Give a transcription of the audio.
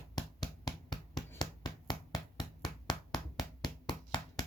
(no speech)